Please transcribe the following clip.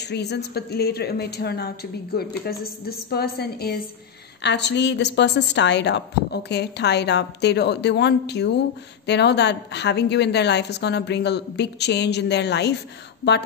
Reasons, but later it may turn out to be good, because this person is actually, this person's tied up, okay, tied up. They want you. They know that having you in their life is going to bring a big change in their life, but